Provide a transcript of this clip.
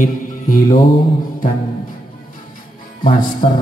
Hilo dan Master.